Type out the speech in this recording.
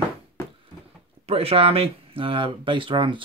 British Army, based around the